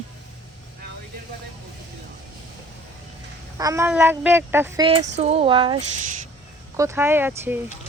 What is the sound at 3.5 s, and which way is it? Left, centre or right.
Speech, centre.